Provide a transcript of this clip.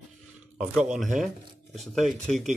I've got one here. It's a 32 GB.